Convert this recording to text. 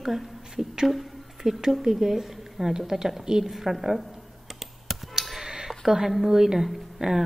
Phía trước cái ghế. Chúng ta chọn in front of. Câu 20 nè.